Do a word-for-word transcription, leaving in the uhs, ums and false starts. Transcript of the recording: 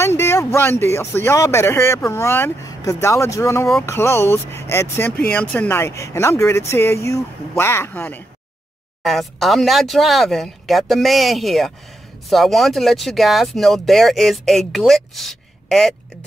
Run deal, run deal. So y'all better hurry up and run, because Dollar General will close at ten P M tonight. And I'm going to tell you why, honey. Guys, I'm not driving. Got the man here. So I wanted to let you guys know there is a glitch at